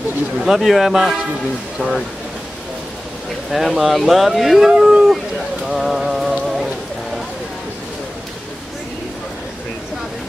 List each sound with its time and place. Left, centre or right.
0.4 s speech: centre
3.5 s speech: centre
4.9 s a sound: centre